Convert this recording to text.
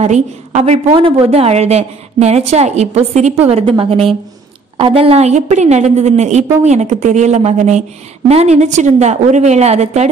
அவள் போன போது அழுதேன். நினைச்சா இப்போ சிரிப்பு வருது மகனே. அதெல்லாம் எப்படி நடந்ததுன்னு இப்பவும் எனக்கு தெரியல மகனே. நான் நினைச்சிருந்தா ஒருவேளை அதை.